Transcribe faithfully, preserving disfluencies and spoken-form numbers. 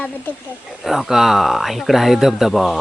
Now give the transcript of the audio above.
हो का, इकडं आहे धबधबा.